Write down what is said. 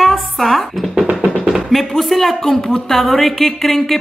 Casa. Me puse la computadora y ¿qué creen que